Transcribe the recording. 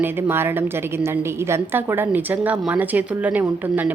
అనేది మారడం జరిగిందండి. ఇదంతా కూడా నిజంగా మన చేతుల్లోనే ఉంటుందండి.